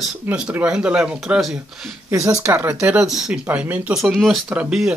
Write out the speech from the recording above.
Nuestra imagen de la democracia. Esas carreteras sin pavimento son nuestras vidas.